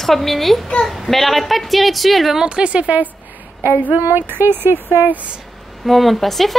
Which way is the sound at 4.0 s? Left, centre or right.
Right.